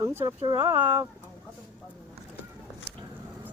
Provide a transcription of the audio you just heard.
Ang sarap-sarap.